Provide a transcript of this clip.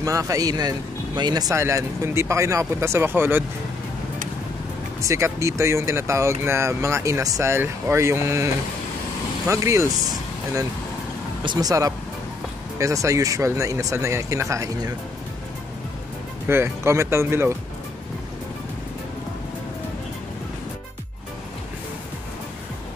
Mga kainan, mga inasalan. Kung di pa kayo nakapunta sa Bacolod, sikat dito yung tinatawag na mga inasal or yung mga grills. Ganun. Mas masarap kaysa sa usual na inasal na kinakain nyo. Okay, comment down below.